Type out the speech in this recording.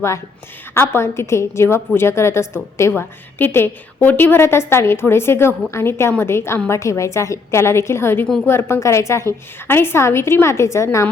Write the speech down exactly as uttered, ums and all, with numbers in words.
आहे. आपण तिथे जेव्हा पूजा करत असतो तेव्हा तिथे ओटी भरत असताना थोडेसे गहू आणि त्यामध्ये एक आंबा ठेवायचा आहे. त्याला देखील हळदी कुंकू अर्पण करायचं आहे आणि सावित्री मातेचं नाम.